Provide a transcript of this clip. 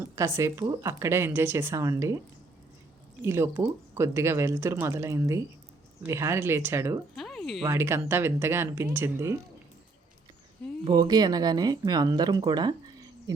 కాసేపు అక్కడే ఎంజాయ్ చేసామండి. ఈలోపు కొద్దిగా వెలుతురు మొదలైంది. విహారి లేచాడు. వాడికంతా వింతగా అనిపించింది. భోగి అనగానే మేమందరం కూడా.